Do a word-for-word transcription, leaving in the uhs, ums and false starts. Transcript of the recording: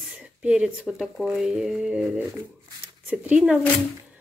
Перец вот такой цитринов.